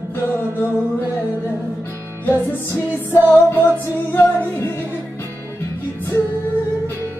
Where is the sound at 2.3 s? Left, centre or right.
Left.